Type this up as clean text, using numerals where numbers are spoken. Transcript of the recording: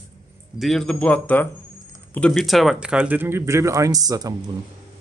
Diğeri de bu hatta. Bu da 1 TB'lik hali, dediğim gibi birebir aynısı zaten bunun.